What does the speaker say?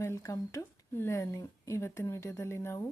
Welcome to learning. ಇವತ್ತಿನ ವಿಡಿಯೋದಲ್ಲಿ ನಾವು